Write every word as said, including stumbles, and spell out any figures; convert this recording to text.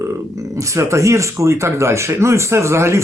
Святогірську і так далі. Ну і все взагалі.